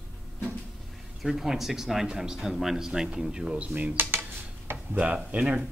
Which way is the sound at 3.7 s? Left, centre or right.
Right.